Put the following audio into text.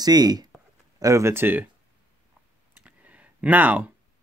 over 2. Now,